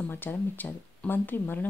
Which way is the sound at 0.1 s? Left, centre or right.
Left.